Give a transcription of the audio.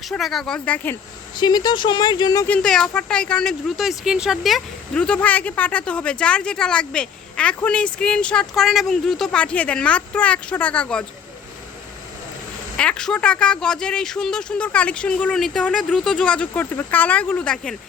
100 টাকা গজ। দেখেন, সীমিত সময়ের জন্য কিন্তু এই অফারটা, এই কারণে দ্রুত স্ক্রিনশট দিয়ে দ্রুত ভাইয়াকে পাঠাতে হবে। যার যেটা লাগবে এখনই স্ক্রিনশট করেন এবং দ্রুত পাঠিয়ে দেন। মাত্র 100 টাকা গজ। 100 টাকা গজের এই সুন্দর সুন্দর কালেকশনগুলো নিতে হলে দ্রুত যোগাযোগ করতে হবে। কালারগুলো দেখেন।